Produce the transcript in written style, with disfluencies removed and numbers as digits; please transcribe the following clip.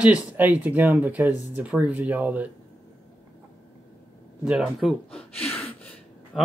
Just ate the gum because to prove to y'all that I'm cool.